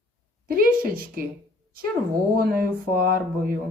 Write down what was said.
Трішечки червоною фарбою.